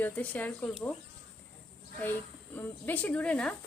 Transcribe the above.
ভিডিওতে শেয়ার করব। এই বেশি দূরে না।